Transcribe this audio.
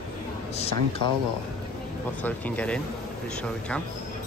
San Carlo. Hopefully we can get in. Pretty sure we can.